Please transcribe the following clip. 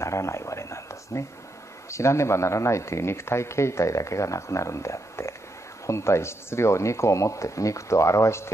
ならない我なんですね。死なねばならないという肉体形態だけがなくなるんであって、本体質量肉を持って肉と表して。